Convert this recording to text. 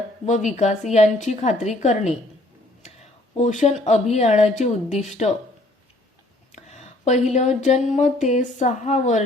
व विकास यांची खात्री करणे. पोषण अभियानाचे उद्दिष्ट. पहिलं, जन्म ते 6 वर्ष.